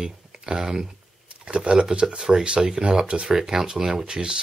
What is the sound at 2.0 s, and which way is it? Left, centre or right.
Speech, centre.